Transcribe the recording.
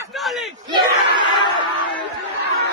Sterling!